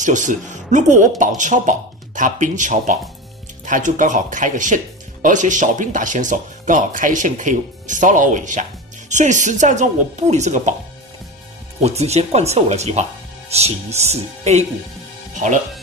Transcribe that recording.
就是如果我宝敲宝，他兵敲宝，他就刚好开个线，而且小兵打先手，刚好开线可以骚扰我一下。所以实战中我不理这个宝，我直接贯彻我的计划，骑士 A5。好了。